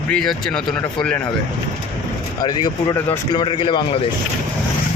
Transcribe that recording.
Bridge হচ্ছে নতুন, ওটা 4 লেন হবে। আর এদিকে পুরোটা 10 কিলোমিটার গেলে বাংলাদেশ।